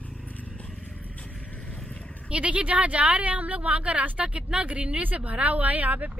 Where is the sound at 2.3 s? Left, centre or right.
Right.